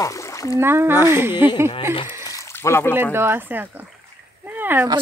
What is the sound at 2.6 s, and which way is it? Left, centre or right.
Speech, left.